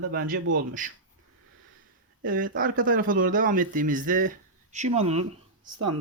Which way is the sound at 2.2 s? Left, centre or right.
Right.